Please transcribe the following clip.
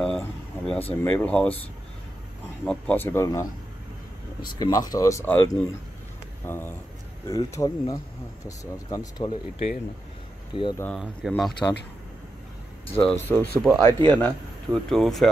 Wie heißt es, Möbelhaus, not possible, ne? Ist gemacht aus alten Öltonnen, ne? Das ist eine ganz tolle Idee, ne? Die er da gemacht hat. So super idea, ne? To do.